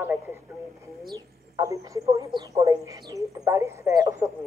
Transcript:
Cestující, aby při pohybu v kolejišti dbali své osobní.